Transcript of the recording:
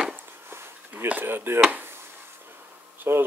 You get the idea. So as